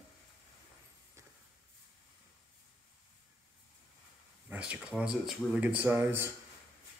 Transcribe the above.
Master closet's really good size.